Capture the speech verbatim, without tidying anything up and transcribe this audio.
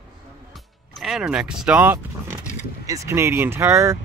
And our next stop is Canadian Tire.